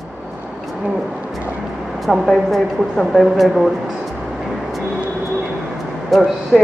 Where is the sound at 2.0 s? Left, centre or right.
Centre.